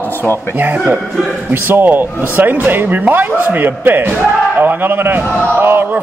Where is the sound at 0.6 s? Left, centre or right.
Right.